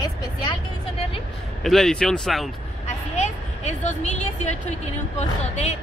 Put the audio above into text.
Especial. ¿Qué edición es, Rich? Es la edición Sound. Así es, es 2018 y tiene un costo de